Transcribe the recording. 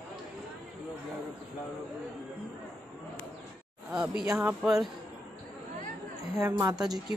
अभी यहाँ पर है माता जी की।